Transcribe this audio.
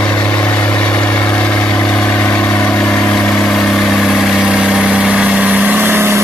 (no speech)